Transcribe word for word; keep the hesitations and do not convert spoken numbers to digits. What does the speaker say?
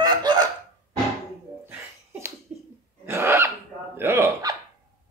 Ja.